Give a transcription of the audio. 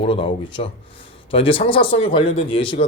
나오겠죠. 자, 이제 상사성에 관련된 예시가.